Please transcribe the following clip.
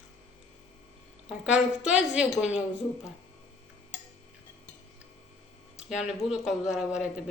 Я кажу, хто з'їв баняк зупи? Я не буду, кажу, зараз варити.